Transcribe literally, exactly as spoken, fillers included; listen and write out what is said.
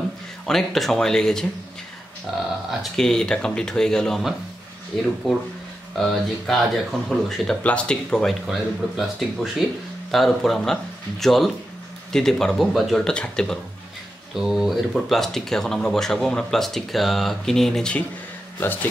অনেকটা সময় লেগেছে। আজকে এটা কমপ্লিট হয়ে গেল আমার। এর উপর যে কাজ এখন হলো সেটা প্লাস্টিক প্রোভাইড করা। এর উপরে প্লাস্টিক বসিয়ে তার উপর আমরা জল দিতে পারবো বা জলটা ছাড়তে পারবো। তো এর উপর প্লাস্টিক এখন আমরা বসাবো। আমরা প্লাস্টিক কিনে এনেছি, প্লাস্টিক।